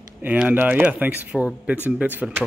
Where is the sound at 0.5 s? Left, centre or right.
Right.